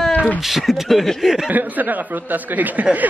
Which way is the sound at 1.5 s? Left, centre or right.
Right.